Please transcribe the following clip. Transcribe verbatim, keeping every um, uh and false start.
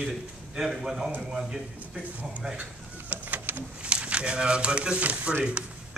That Debbie wasn't the only one getting picked on that. And, uh, but this is pretty.